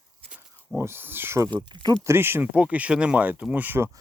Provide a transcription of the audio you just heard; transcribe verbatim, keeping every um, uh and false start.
Ось що тут. Тут тріщин поки що немає, тому що.